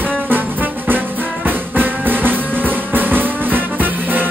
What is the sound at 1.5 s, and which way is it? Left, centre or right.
Music, right.